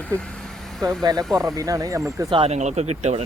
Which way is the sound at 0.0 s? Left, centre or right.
Centre.